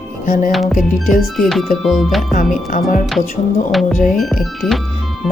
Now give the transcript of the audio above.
এখানে আমাকে ডিটেলস দিয়ে দিতে বলবে। আমি আমার পছন্দ অনুযায়ী একটি।